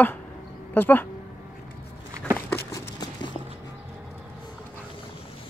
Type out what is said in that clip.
Pas på.